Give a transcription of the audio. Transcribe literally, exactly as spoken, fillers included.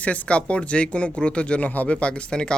Size কাপড়, যেই কোনো গ্রোথের জন্য হবে পাকিস্তানি।